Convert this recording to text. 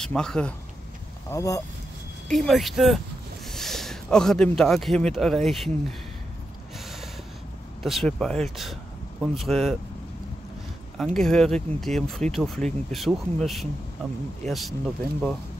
Mache. Aber ich möchte auch an dem Tag hiermit erreichen, dass wir bald unsere Angehörigen, die am Friedhof liegen, besuchen müssen am 1. November.